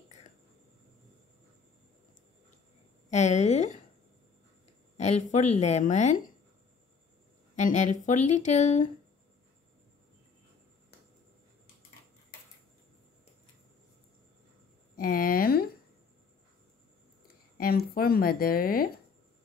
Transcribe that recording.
L, L for lemon and L for little. M, M for mother.